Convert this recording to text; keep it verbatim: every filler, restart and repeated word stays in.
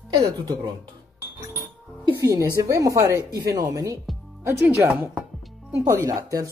Ed è tutto pronto. Infine, se vogliamo fare i fenomeni, aggiungiamo un po' di latte al